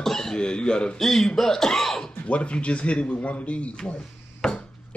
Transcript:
Yeah, you gotta. E, you back. What if you just hit it with one of these? Like.